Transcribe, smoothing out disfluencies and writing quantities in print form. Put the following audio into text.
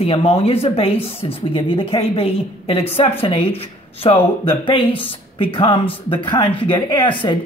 The ammonia is a base, since we give you the Kb, it accepts an H, so the base becomes the conjugate acid.